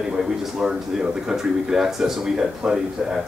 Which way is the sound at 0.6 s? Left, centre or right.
Centre.